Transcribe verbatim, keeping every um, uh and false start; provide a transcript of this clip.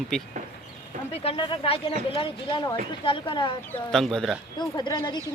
હમ્પી. હમ્પી કર્ણાટક રાજ્યના બેલારી જિલ્લાના હોસપેટ તાલુકાના તુંગભદ્રા. તુંગભદ્રા નદી.